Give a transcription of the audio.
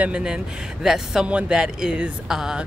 Feminine, that someone that is